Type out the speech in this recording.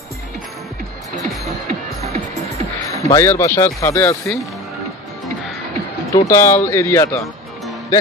ভাইয়ার বাসার ছাদে আছি। টোটাল এরিয়াটা।